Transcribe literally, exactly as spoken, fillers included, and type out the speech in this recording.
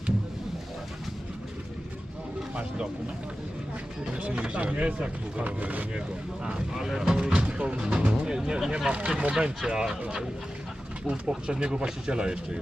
Masz dokument? Tam jest jakiś papier do niego, ale no, to nie, nie, nie ma w tym momencie, a u poprzedniego właściciela jeszcze jest.